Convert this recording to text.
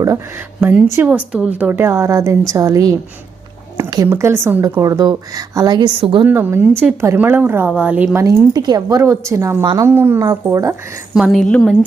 కూడా మంచి వస్తువులతోటి ఆరాధించాలి. కెమికల్స్ ఉండకూడదు. అలాగే సుగంధం, మంచి పరిమళం రావాలి. మన ఇంటికి ఎవ్వరు వచ్చినా, మనం ఉన్నా కూడా మన ఇల్లు మంచి.